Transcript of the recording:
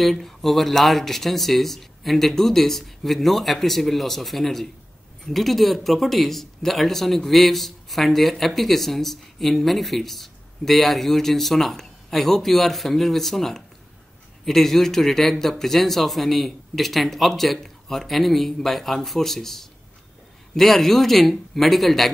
Over large distances, and they do this with no appreciable loss of energy. Due to their properties, the ultrasonic waves find their applications in many fields. They are used in sonar. I hope you are familiar with sonar. It is used to detect the presence of any distant object or enemy by armed forces. They are used in medical diagnosis.